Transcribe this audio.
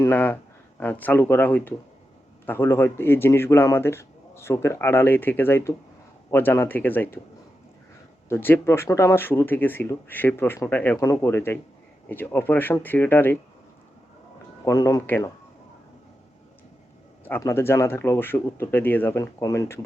না চালু করা হইতো, তাহলে হয়তো এই জিনিসগুলো আমাদের চোখের আড়ালেই থেকে যাইতো, অজানা থেকে যাইতো। তো যে প্রশ্নটা আমার শুরু থেকে ছিল সেই প্রশ্নটা এখনও করে যাই, এই যে অপারেশন থিয়েটারে কন্ডম কেন? আপনাদের জানা থাকলে অবশ্যই উত্তরটা দিয়ে যাবেন কমেন্ট।